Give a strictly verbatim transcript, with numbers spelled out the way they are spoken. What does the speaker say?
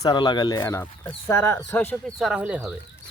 চারা লাগালে এনাফ? চারা ছয়শো পিস চারা হলে হবে।